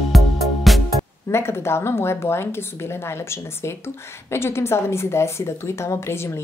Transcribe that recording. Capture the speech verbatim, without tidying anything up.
Nekada davno moje bojanke su bile najlepše na svetu, međutim sada mi se desi da tu i tamo pređem.